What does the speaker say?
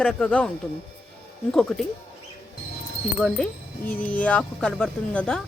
రకగా ఉంటుంది. ఇంకొకటి ఇదిగోండి, ఇది ఆకు కనబడుతుంది కదా.